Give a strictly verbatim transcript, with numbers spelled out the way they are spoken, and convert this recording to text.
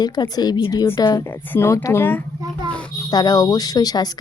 কাছে এই ভিডিওটা নতুন, তারা অবশ্যই সাবস্ক্রাইব।